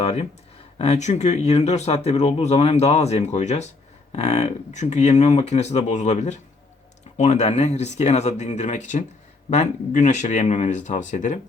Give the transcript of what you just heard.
Çünkü 24 saatte bir olduğu zaman hem daha az yem koyacağız. Çünkü yemleme makinesi de bozulabilir. O nedenle riski en aza indirmek için ben gün aşırı yemlemenizi tavsiye ederim.